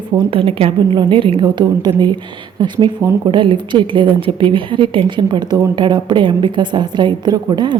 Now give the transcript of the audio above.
Phone తన క్యాబిన్లోనే ring అవుతూ ఉంటుంది. లక్ష్మి ఫోన్ కూడా లిఫ్ట్ చేయట్లేదు అని చెప్పి విహారీ టెన్షన్ పడుతూ ఉంటాడు. అప్పుడే అంబిక, సహస్ర ఇద్దరు కూడా.